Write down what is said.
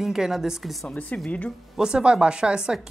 Link aí na descrição desse vídeo. Você vai baixar essa aqui.